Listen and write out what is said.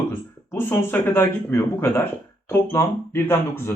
9. Bu sonsuza kadar gitmiyor. Bu kadar. Toplam 1'den 9'a.